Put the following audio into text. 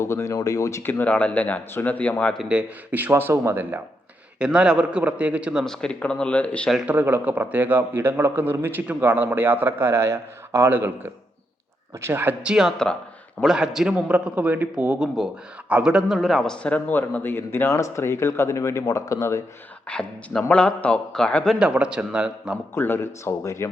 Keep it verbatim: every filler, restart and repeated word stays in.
പോകുന്നതിനോട് യോജിക്കുന്ന ഒരാളല്ല ഞാൻ. സുന്നത്ത് ജമാഅത്തിന്റെ വിശ്വാസവും അതല്ല. എന്നാൽ അവർക്ക് പ്രത്യേകിച്ച് നമസ്കരിക്കണം എന്നുള്ള ഷെൽട്ടറുകളൊക്കെ പ്രത്യേക ഇടങ്ങളൊക്കെ നിർമ്മിച്ചിട്ടും കാണാം നമ്മുടെ യാത്രക്കാരായ ആളുകൾക്ക്. പക്ഷേ ഹജ്ജ് യാത്ര, നമ്മൾ ഹജ്ജിനും ഉംറക്കൊക്കെ വേണ്ടി പോകുമ്പോൾ അവിടെ നിന്നുള്ളൊരു അവസരം എന്ന് പറയുന്നത് എന്തിനാണ് സ്ത്രീകൾക്ക് അതിനു വേണ്ടി മുടക്കുന്നത്? ഹജ്ജ് നമ്മൾ ആ കഅബന്റെ അവിടെ ചെന്നാൽ നമുക്കുള്ളൊരു സൗകര്യം.